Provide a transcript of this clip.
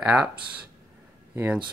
Apps. And